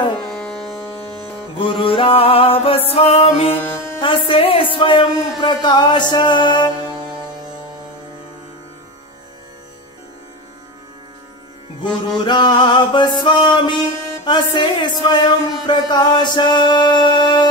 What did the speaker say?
गुरुराव स्वामी असे स्वयं प्रकाश. गुरुराव स्वामी असे स्वयं प्रकाश.